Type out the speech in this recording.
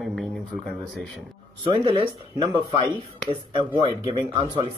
Meaningful conversation. So in the list, number 5 is avoid giving unsolicited.